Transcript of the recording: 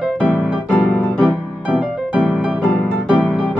(no speech)